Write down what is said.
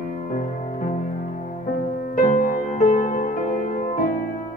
(no speech)